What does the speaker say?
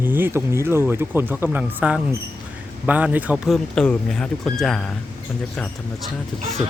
นี้ตรงนี้เลยทุกคนเขากำลังสร้าง บ้านให้เขาเพิ่มเติมเนี่ยฮะทุกคนจ๋าบรรยากาศธรรมชาติสุดๆ